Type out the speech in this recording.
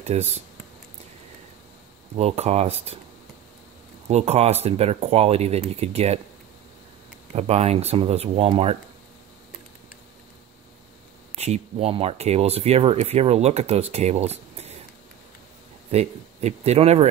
Is low cost and better quality than you could get by buying some of those cheap Walmart cables. If you ever look at those cables, they don't ever